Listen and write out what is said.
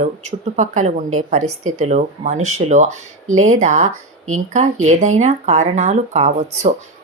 చుట్టుపక్కల ఉండే పరిస్థితులు, మనుషులు లేదా ఇంకా ఏదైనా కారణాలు కావచ్చు.